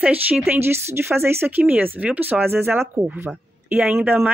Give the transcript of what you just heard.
Cestinha tem disso de fazer isso aqui mesmo, viu, pessoal? Às vezes ela curva. E ainda mais.